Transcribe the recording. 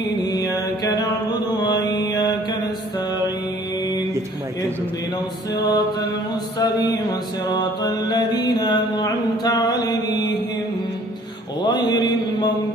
إياك نعبد وإياك نستعين. اهدنا الصراط المستقيم صراط الذين أنعمت عليهم غير المغضوب.